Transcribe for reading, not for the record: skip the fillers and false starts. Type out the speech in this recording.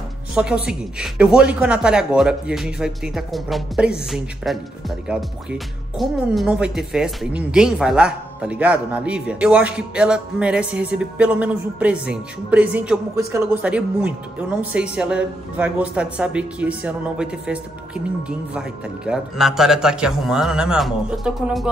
Só que é o seguinte, eu vou ali com a Natália agora e a gente vai tentar comprar um presente pra Lívia, tá ligado? Porque como não vai ter festa e ninguém vai lá, tá ligado? Na Lívia, eu acho que ela merece receber pelo menos um presente. Um presente de alguma coisa que ela gostaria muito. Eu não sei se ela vai gostar de saber que esse ano não vai ter festa, porque ninguém vai, tá ligado? Natália tá aqui arrumando, né, meu amor? Eu tô com um